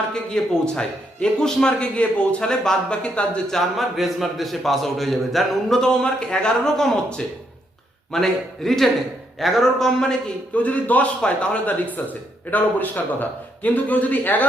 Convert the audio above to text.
মার্কে গিয়ে পৌঁছায়, 21 মার্কে গিয়ে পৌঁছালে বাদ বাকি তার যে 4 mark grace mark দেশে পাস আউট হয়ে যাবে। যার ন্যূনতম মার্ক 11-রও কম হচ্ছে, মানে রিটেনে 11-র কম মানে কি, কেউ যদি 10 পায় তাহলে তার রিস্ক আছে, এটা হলো পরিষ্কার কথা। কিন্তু কেউ যদি 11